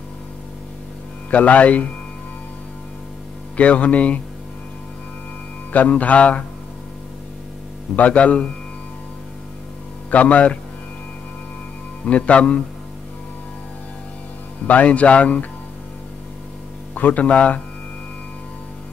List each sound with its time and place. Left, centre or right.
1.3 s a man's voice: left
3.5 s a man's voice: left
5.7 s music: left
7.9 s a man's voice: left
10.1 s a man's voice: left
12.0 s a man's voice: left
14.7 s a man's voice: left
16.9 s a man's voice: left